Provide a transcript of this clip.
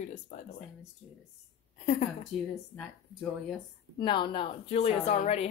Judas, by the way. His name is Judas. Oh, Judas, not Julius. No, no. Julius already.